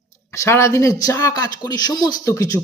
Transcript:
সারাদিনে যা কাজ করি সমস্ত কিছু।